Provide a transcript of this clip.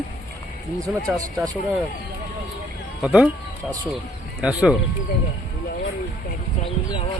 300 না 400 টাকা। কত? 400। 400।